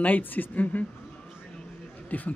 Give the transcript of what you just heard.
Night system. Different.